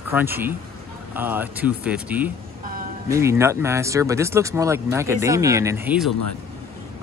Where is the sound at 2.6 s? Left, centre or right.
Right.